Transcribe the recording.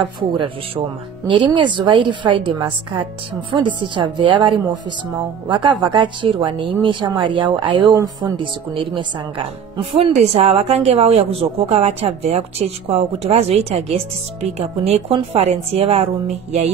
Yapfuura zvishoma. Nerimwe zuva iri Friday masikati, Mufundisi Chabveya vari muofisi mavo vakavhakachirwa neimwe shamwari yavo aivewo mufundisi kune rimwe sangano. Mufundisi ava vakange vauya kuzokoka VaChabveya kuchechi kwavo kuti vazoita guest speaker kune conference yevarume.